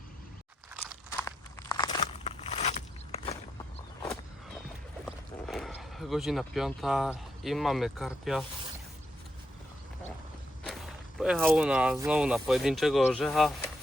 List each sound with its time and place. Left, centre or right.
1.2 s a sound: centre
5.0 s speech: centre
11.2 s speech: centre